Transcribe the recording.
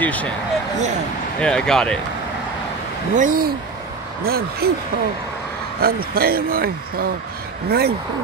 Yeah. Yeah, I got it. We, the people of the state of Arkansas, grateful.